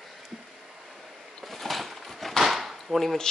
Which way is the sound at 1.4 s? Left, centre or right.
Centre.